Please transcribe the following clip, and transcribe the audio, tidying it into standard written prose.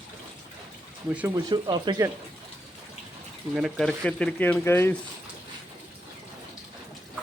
മുഷു മുഷു African ഇങ്ങനെ കരക്കെത്തിരിക്കുകയാണ് guys.